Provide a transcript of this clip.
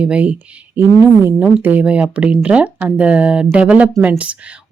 இன்னும் இன்னும் தேவை அப்படின்ற அந்த டெவலப்மெண்ட்ஸ்.